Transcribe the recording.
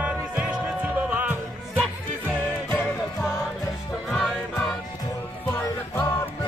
Die See stets überwacht. Setzt die Segel und fahren Richtung Heimat. Volle Fahrt.